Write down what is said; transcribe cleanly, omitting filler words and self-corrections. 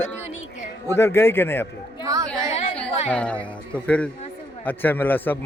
Unique है। उधर गए कि नहीं आप लोग? हाँ, गए। हाँ, तो फिर अच्छा मिला सब।